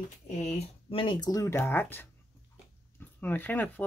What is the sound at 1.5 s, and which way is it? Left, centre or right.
Speech, left.